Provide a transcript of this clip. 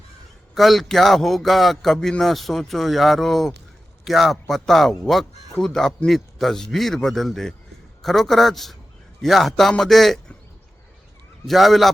कल क्या होगा कभी न सोचो यारो, क्या पता वक्त खुद अपनी तस्वीर बदल दे. खरोखरच या हातामध्ये ज्यावेळेला.